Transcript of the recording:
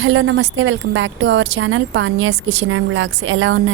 Hello నమస్తే, welcome back to our channel Panya's kitchen and vlogs. ఎలా ఉన్నారు?